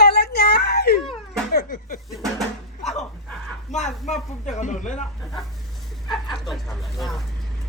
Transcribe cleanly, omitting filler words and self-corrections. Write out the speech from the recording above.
แล้วไง เอ้า มาปุ๊บจะกระโดดเลยเนาะ ต้องทำแล้ว